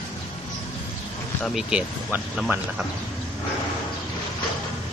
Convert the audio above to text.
ก็มีเกจวัดน้ำมันนะครับ